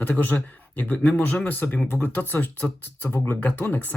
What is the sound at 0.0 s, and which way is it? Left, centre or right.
A man's voice, left.